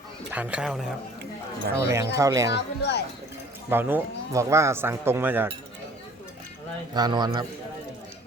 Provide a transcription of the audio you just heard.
ทานข้าวนะครับ ข้าวแรงข้าวแรง ขึ้นด้วย บ่าวนุบอกว่าสั่งตรงมาจาก วานอนครับ